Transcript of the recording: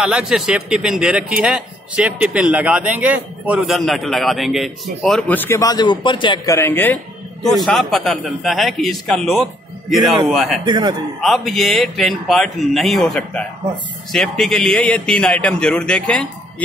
अलग से safety pin दे रखी है, सेफ्टी पिन लगा देंगे और उधर नट लगा देंगे और उसके बाद जब ऊपर चेक करेंगे तो साफ पता चलता है कि इसका लॉक गिरा हुआ है, दिखना चाहिए। अब ये ट्रेन पार्ट नहीं हो सकता है। सेफ्टी के लिए ये तीन आइटम जरूर देखें।